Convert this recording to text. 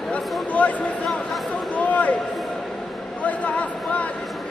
Já são dois, juizão, já são dois. Dois da raspagem, juiz.